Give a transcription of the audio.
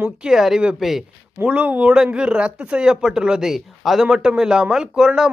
முக்கிய அறிவிப்பு, முழு ஊரடங்கு ரத்து செய்யப்பட்டுள்ளது. அது மட்டும் இல்லாமல் கொரோனா.